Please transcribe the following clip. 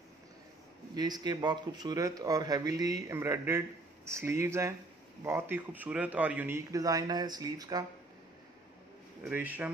ये इसके बहुत खूबसूरत और heavily embroidered sleeves हैं। बहुत ही खूबसूरत और यूनिक डिज़ाइन है स्लीव्स का। रेशम।